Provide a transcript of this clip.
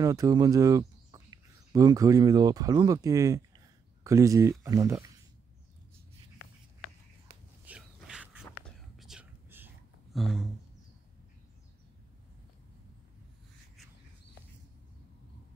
더 먼저 먼 거리임에도 8분밖에 걸리지 않는다.